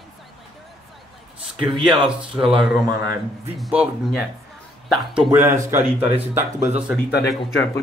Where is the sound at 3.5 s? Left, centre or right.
Centre.